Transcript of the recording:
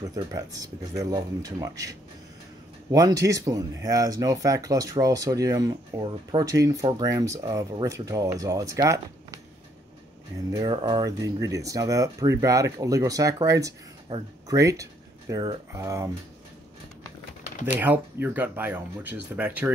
With their pets because they love them too much. 1 teaspoon has no fat, cholesterol, sodium, or protein. 4 grams of erythritol is all it's got. And there are the ingredients. Now, the prebiotic oligosaccharides are great. They help your gut biome, which is the bacteria.